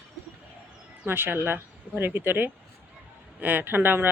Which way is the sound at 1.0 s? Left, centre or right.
Right.